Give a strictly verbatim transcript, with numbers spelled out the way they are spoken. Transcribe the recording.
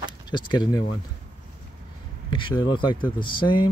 Just to get a new one. Make sure they look like they're the same.